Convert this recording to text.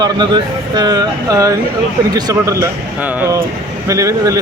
പറഞ്ഞത് എനിക്കിഷ്ടപ്പെട്ടില്ല. അപ്പോൾ വലിയ വലിയ.